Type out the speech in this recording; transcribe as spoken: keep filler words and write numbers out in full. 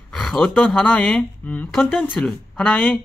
어떤 하나의 음, 컨텐츠를, 하나의.